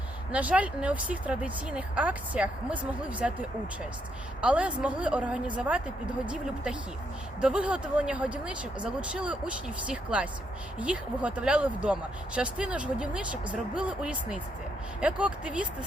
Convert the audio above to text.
На жаль, не у всіх традиційних акціях ми змогли взяти участь, але змогли організувати підгодівлю птахів. До виготовлення годівничок залучили учнів всіх класів. Їх виготовляли вдома. Частину ж годівничок зробили у лісництві. Екоактивісти.